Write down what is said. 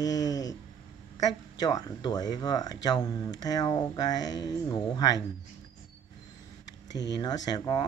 Cách chọn tuổi vợ chồng theo cái ngũ hành thì nó sẽ có.